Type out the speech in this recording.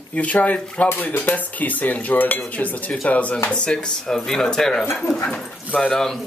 You've tried probably the best Kisi in Georgia, which is the 2006 of Vinoterra. But